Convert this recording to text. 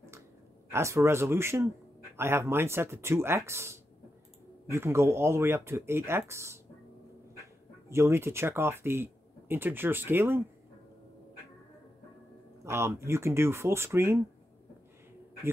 As for resolution, I have mine set to 2x. You can go all the way up to 8x. You'll need to check off the integer scaling. You can do full screen. You